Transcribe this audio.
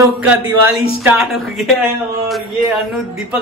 लोग का दिवाली स्टार्ट हो गया है और ये अनु दीपक।